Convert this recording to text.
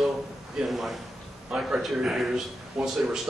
Again, my criteria here is once they were